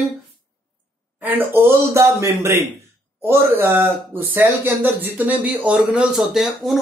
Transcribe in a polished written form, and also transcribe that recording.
And all the membrane, और cell के अंदर जितने भी ऑर्गेनल्स होते हैं उन